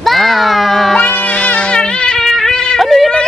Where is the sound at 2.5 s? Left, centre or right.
Left.